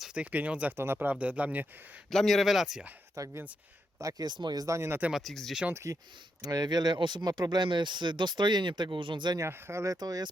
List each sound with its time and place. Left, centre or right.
0.0 s a sound: centre
0.3 s speech: right
2.0 s speech: centre
3.2 s speech: right
4.0 s speech: right
4.6 s speech: right
4.9 s speech: right
5.1 s speech: centre
5.7 s speech: right
6.4 s speech: right
9.4 s speech: right
9.8 s speech: right